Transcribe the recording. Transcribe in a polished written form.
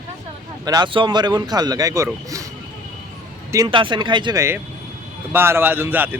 पण आज सोमवार आहे म्हणून खाल्लं. काय करू? 3 तासांनी खायचे काय? 12 वाजून जाते.